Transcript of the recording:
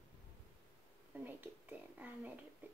I make it thin. I made it a bit.